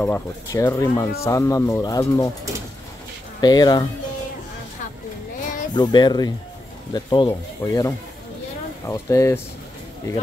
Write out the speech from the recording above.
Abajo, cherry, manzana, durazno, pera, blueberry, de todo, ¿oyeron? A ustedes. Y